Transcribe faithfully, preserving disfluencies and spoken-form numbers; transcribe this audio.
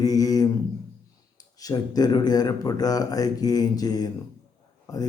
ശക്തരുടെ അരപ്പട്ട അയക്കുകയും ചെയ്യുന്നു. അത്.